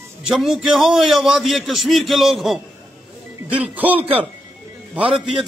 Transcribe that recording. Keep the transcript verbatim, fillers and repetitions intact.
जम्मू के हों या वादी कश्मीर के लोग हों, दिल खोलकर भारतीय।